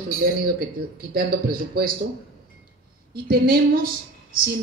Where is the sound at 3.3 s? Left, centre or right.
Right.